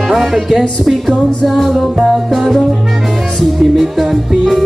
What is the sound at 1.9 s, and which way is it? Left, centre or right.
Music, right.